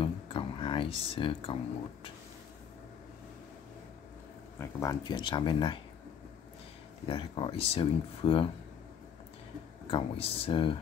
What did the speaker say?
Cộng 2x cộng 1. Và các bạn chuyển sang bên này thì ta sẽ có x bình phương cộng x.